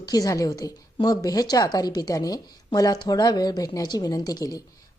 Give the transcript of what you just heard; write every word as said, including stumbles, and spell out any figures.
दुःखी झाले होते. मग बेहदच्या आकारी पित्याने मला थोडा वेळ भेटण्याची विनंती केली.